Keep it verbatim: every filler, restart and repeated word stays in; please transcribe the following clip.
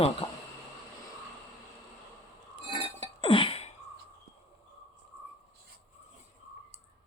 നോക്കാം.